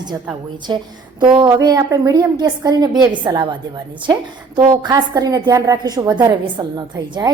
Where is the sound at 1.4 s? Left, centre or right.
Right.